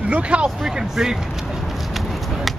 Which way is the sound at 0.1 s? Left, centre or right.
Right.